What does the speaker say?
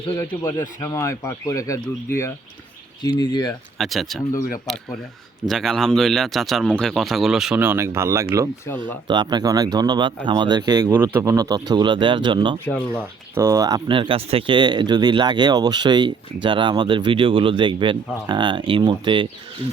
একটু পরে সেমাই পাক করে খায়, দুধ দিয়া, চিনি দিয়া। আচ্ছা আচ্ছা। সুন্দর করে পাক করে। যাক আলহামদুলিল্লাহ, চাচার মুখে কথাগুলো শুনে অনেক ভাল লাগলো। ইনশাল্লাহ। তো আপনাকে অনেক ধন্যবাদ আমাদেরকে গুরুত্বপূর্ণ তথ্যগুলো দেওয়ার জন্য। ইনশাল্লাহ। তো আপনার কাছ থেকে যদি লাগে অবশ্যই যারা আমাদের ভিডিওগুলো দেখবেন, হ্যাঁ, ইমোতে।